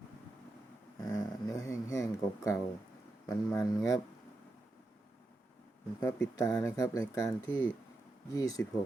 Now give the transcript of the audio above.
เนื้อแห้งๆเก่าๆมันๆครับ เป็นพระปิดตานะครับ รายการที่ 26